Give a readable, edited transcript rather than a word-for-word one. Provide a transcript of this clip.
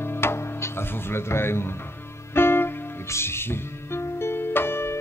Αφού φλετράει μου η ψυχή.